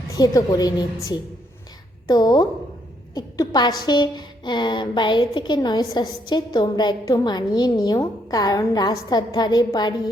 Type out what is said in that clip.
থেতো করে নিচ্ছি। তো একটু পাশে বাইরে থেকে নয়েস আসছে, তোমরা একটু মানিয়ে নিও, কারণ রাস্তার ধারে বাড়ি।